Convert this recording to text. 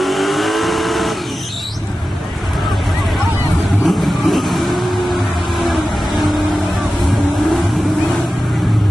(no speech)